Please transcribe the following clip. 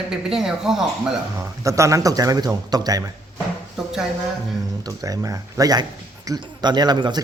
เป็นไปได้ไงว่าเขาเหาะมาเหรอ อ๋อแต่ตอนนั้นตกใจไหมพี่ธงตกใจไหม ตกใจมาก อืมตกใจมาก แล้วอยากตอนนี้เรามีความรู้สึก